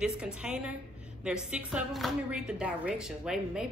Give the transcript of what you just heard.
This container, there's 6 of them. Let me read the directions. Wait, maybe.